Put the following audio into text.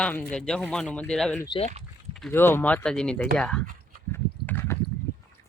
આમ જહુમાનું મંદિર આવેલું છે. જો માતાજીની ધજા.